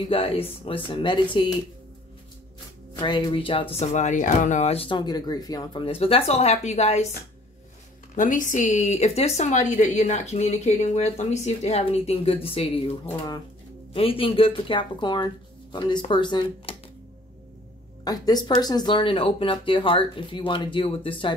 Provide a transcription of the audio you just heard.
You guys, listen, meditate, pray, reach out to somebody. I don't know. I just don't get a great feeling from this. But that's all I have for you guys. Let me see if there's somebody that you're not communicating with. Let me see if they have anything good to say to you. Hold on. Anything good for Capricorn from this person? This person's learning to open up their heart if you want to deal with this type.